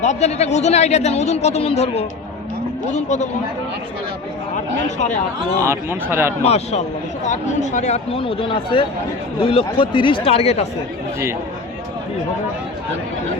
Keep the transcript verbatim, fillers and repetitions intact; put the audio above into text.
বাপজান, এটা ওজনে আইডিয়া দেন, ওজন কত মন ধরবো? ওজন কত মন? আট মন, সাড়ে আট মন। আট মন, সাড়ে আট মন। মাশাআল্লাহ, দর্শক, আট মন সাড়ে আট মন ওজন আছে, দুই লক্ষ তিরিশ টার্গেট আছে। জি। কি হবে?